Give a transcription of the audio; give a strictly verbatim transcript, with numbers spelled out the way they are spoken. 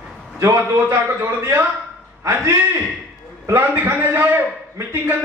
जो दो चार को जोड़ दिया, हाँ जी प्लान दिखाने जाओ, मीटिंग करने।